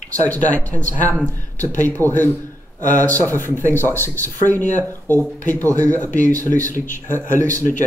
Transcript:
So today it tends to happen to people who suffer from things like schizophrenia or people who abuse hallucinogenic.